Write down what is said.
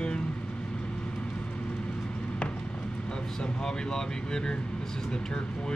Of some Hobby Lobby glitter. This is the turquoise.